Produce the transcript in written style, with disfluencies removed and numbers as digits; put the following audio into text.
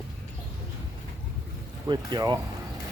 ก๋วยเตี๋ยว